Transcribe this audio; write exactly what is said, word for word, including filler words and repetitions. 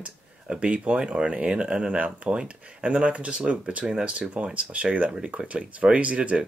a B point, or an in and an out point, and then I can just loop between those two points. I'll show you that really quickly. It's very easy to do.